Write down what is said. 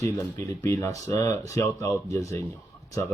Zealand, Pilipinas. Shout out dyan sa inyo. At saka